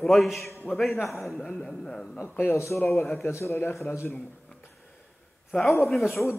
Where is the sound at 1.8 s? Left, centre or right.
Centre.